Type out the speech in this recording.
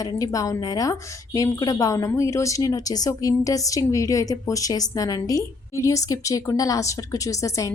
రండి, బాగున్నారా? మేము కూడా బాగున్నాము. ఈరోజు నేను వచ్చేసి ఒక ఇంట్రెస్టింగ్ వీడియో అయితే పోస్ట్ చేస్తున్నానండి. వీడియో స్కిప్ చేయకుండా లాస్ట్ వరకు చూసేసేయండి.